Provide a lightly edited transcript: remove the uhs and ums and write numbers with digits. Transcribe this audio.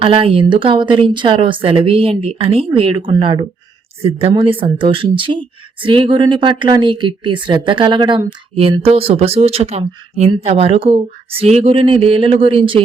అలా ఎందుకు అవతరించారో సెలవీయండి అని వేడుకున్నాడు. సిద్ధముని సంతోషించి, శ్రీగురుని పట్ల నీకిట్టి శ్రద్ధ కలగడం ఎంతో శుభసూచకం. ఇంతవరకు శ్రీగురుని లీలల గురించి